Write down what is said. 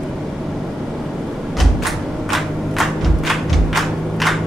(no speech)